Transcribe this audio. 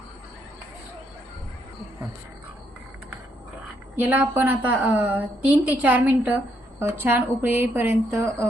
याला आपण आता 3 ते 4 मिनिटं छान उकळी येईपर्यंत.